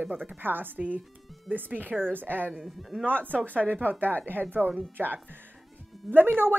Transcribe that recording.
About the capacity, the speakers, and not so excited about that headphone jack. Let me know what